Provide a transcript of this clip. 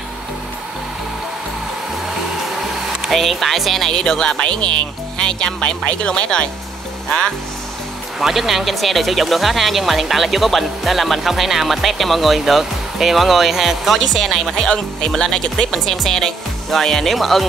Thì hiện tại xe này đi được là 7.277 km rồi. Đó. Mọi chức năng trên xe đều sử dụng được hết ha, nhưng mà hiện tại là chưa có bình nên là mình không thể nào mà test cho mọi người được. Thì mọi người coi chiếc xe này mà thấy ưng thì mình lên đây trực tiếp mình xem xe đi. Rồi nếu mà ưng.